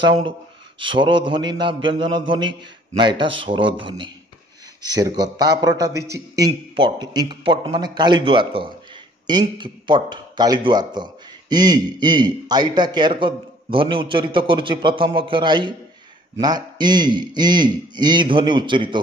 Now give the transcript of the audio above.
Sound, ସ୍ୱର ଧ୍ୱନି ନା ବ୍ୟଞ୍ଜନ ଧ୍ୱନି? ନା, ଏଇଟା ସ୍ୱର ଧ୍ୱନି। ସେରକ ତାପରଟା ଦେଇଛି ଇଙ୍କପଟ୍। ଇଙ୍କପଟ୍ ମାନେ କାଳିଦୁଆତ। ଇଙ୍କପଟ୍, କାଳିଦୁଆତ। ଇ, ଇ, ଆଇଟା କେରକ ଧ୍ୱନି ଉଚ୍ଚରିତ କରୁଛି? ପ୍ରଥମ ଅକ୍ଷର I ନା ଇ, ଇ, ଇ ଧ୍ୱନି ଉଚ୍ଚରିତ।